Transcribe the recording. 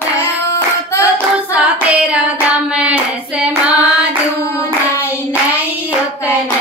तो तुसा तेरा दामन से मादू नहीं नहीं।